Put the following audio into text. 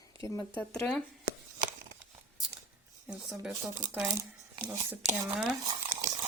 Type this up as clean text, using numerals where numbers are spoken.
Firmy Tetry. Więc sobie to tutaj dosypiemy.